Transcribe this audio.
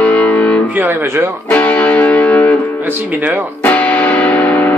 Puis un Ré majeur, un Si mineur.